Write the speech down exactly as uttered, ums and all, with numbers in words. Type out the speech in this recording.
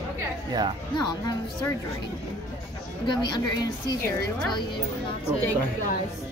Yeah. No, I'm having surgery. I'm gonna be under anesthesia. They tell you not to. Thank you guys.